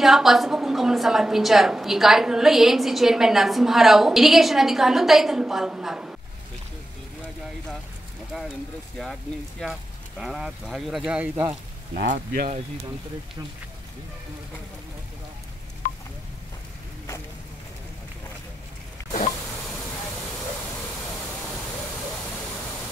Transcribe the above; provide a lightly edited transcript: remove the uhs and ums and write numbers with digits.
పసుపు కుంకుమను సమర్పించారు. ఈ కార్యక్రమంలో AMC chairman Narasimha Rao, irrigation అధికారులు తదితరులు పాల్గొన్నారు. ప్రాణాత్ వాయురజాయిత నాభ్యాసీదంతరిక్షం.